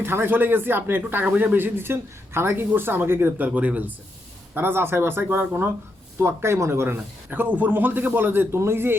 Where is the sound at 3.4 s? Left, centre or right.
Right.